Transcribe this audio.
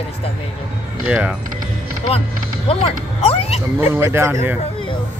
Finish that major. Yeah. Come on. One more. Oh, The moon went down here.